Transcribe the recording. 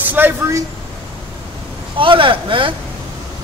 Slavery, all that, man.